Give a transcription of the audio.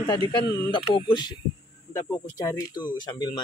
Tadi kan ndak fokus cari itu sambil.